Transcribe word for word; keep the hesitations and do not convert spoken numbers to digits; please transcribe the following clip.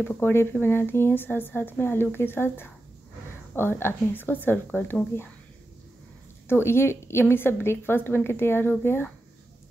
पकौड़े भी बना दिए हैं साथ साथ में आलू के साथ, और अब मैं इसको सर्व कर दूँगी। तो ये यम्मी सा ब्रेकफास्ट बन के तैयार हो गया।